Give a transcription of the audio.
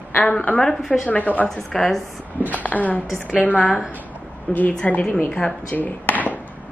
I'm not a professional makeup artist, guys. Disclaimer, ngiyithandela i-makeup nje.